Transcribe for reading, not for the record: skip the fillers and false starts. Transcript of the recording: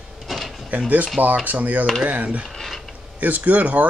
And this box on the other end is good hard.